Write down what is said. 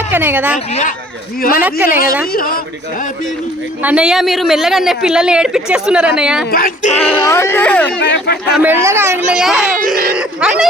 అక్కనే కదా, మనక్కనే కదా. అన్నయ్య, మీరు మెల్లగా అన్నయ్య, పిల్లల్ని ఏడిపించేస్తున్నారు అన్నయ్య. మెల్లగా అన్నయ్య, అన్నయ్య.